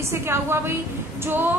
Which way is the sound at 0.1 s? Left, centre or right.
Right.